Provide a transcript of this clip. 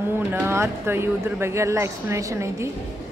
Moon, earth ಇವ್ರ ಬಗ್ಗೆ ಎಲ್ಲ ಎಕ್ಸ್ಪ್ಲನೇಷನ್ ಐತಿ.